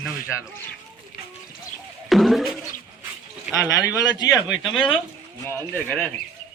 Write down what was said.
નવી ચાલો. આ લારી વાળા ચિયા ભાઈ, તમે છો? ના, અંદર ઘરે છે.